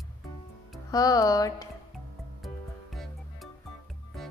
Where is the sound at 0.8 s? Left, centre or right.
Centre.